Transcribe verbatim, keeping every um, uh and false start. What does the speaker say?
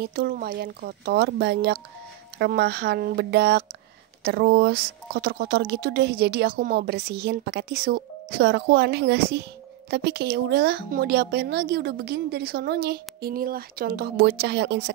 Itu lumayan kotor, banyak remahan bedak, terus kotor-kotor gitu deh. Jadi aku mau bersihin pakai tisu. Suaraku aneh gak sih? Tapi kayak ya udahlah, mau diapain lagi, udah begini dari sononya. Inilah contoh bocah yang insecure.